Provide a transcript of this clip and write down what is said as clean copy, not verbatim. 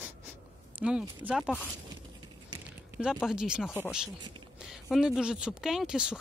Ну, запах дійсно хороший. Вони дуже цупкенькі,